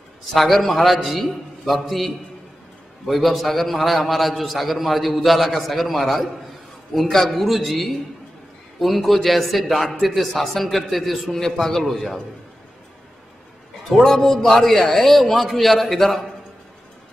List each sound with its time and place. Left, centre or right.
0.3 s a man's voice: centre
14.0 s a man's voice: centre
14.4 s a man's voice: centre